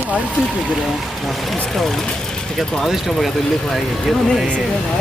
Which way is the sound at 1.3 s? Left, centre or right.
Centre.